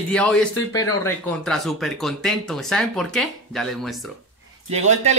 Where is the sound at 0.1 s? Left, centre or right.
Centre.